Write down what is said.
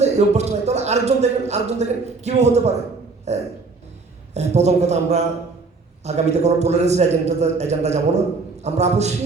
এই অভ্যাসটা নাই, তাহলে আরেকজন দেখেন, আরেকজন দেখেন, কীভাবে হতে পারে। হ্যাঁ, প্রথম কথা, আমরা আগামীতে কোনো টলারেন্সের এজেন্ডা যাব না। আমরা অবশ্যই।